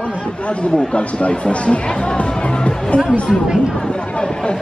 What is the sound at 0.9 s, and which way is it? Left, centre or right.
A man's voice, left.